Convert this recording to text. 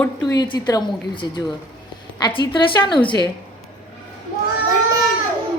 મોટું એ ચિત્ર મૂક્યું છે. જુઓ, આ ચિત્ર શાનું છે?